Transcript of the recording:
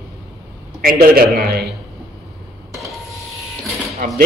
Enter करना है। आप।